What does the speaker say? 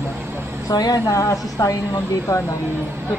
So ayan, na-assist tayo ni ma'am dito. Ano,